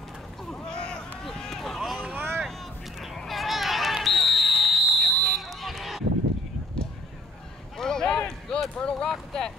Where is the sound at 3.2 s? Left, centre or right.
Centre.